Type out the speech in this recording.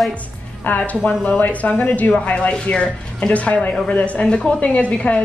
Lights to one low light. So I'm gonna do a highlight here and just highlight over this. And the cool thing is, because